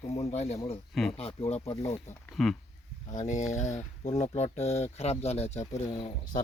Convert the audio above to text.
तुंबून राहिल्यामुळं प्लॉट हा पिवळा पडला होता आणि पूर्ण प्लॉट खराब झाल्याच्या.